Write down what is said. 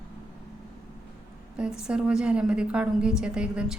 तर सर्व झाऱ्यामध्ये काढून घ्यायचे. आता एकदम.